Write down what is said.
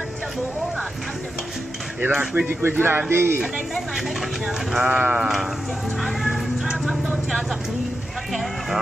会啦，过日过日啦，你。啊。差不多正10年，较。